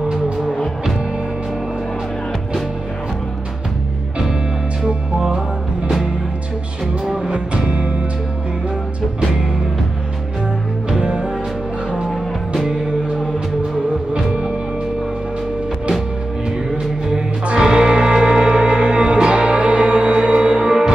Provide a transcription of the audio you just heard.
ทุกวันดีๆทุกช่วงนาทีทุกเดือนทุกปี นั้นยังคงอยู่ ในที่ แห่ง